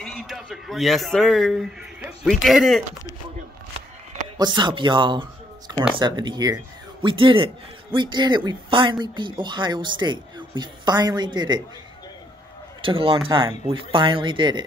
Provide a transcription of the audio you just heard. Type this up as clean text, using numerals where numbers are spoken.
Yes, sir. We did it. What's up, y'all? It's Corn70 here. We did it. We did it. We finally beat Ohio State. We finally did it. It took a long time, but we finally did it.